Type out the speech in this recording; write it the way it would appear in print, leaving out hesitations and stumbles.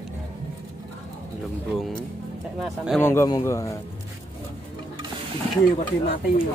Lembung. Cek Mas. Monggo monggo. Iki padha mati.